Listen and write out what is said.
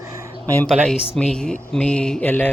Ngayon pala is May 11.